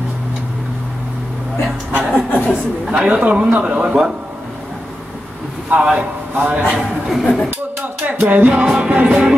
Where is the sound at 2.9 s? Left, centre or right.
Right.